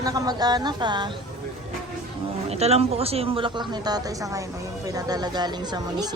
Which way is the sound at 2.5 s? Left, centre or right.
Right.